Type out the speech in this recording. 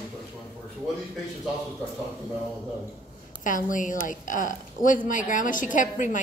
Plus 1 4. So what do these patients also start talking about all the time? Family, like with my grandma, she kept reminding.